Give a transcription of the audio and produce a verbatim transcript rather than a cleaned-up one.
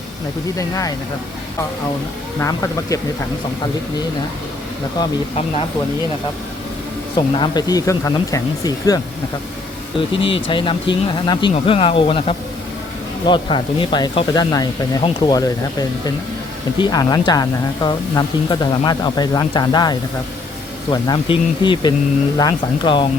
ในพื้นที่ได้ง่ายนะครับ ก็เอาน้ำก็จะมาเก็บในถัง สองพัน ลิตรนี้นะ แล้วก็มีปั๊มน้ำตัวนี้นะครับ ส่งน้ำไปที่เครื่องทำน้ำแข็ง สี่ เครื่องนะครับ คือที่นี่ใช้น้ำทิ้งนะฮะน้ำทิ้งของเครื่อง อาร์ โอ นะครับ ลอดผ่านตัวนี้ไปเข้าไปด้านในไปในห้องครัวเลยนะฮะเป็นเป็นเป็นที่อ่างล้างจานนะฮะก็น้ำทิ้งก็จะสามารถเอาไปล้างจานได้นะครับ ส่วนน้ำทิ้งที่เป็นล้างสารกรอง